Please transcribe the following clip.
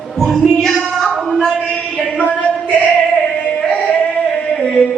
புண்ணியா உன்னடி என் மனத்தே.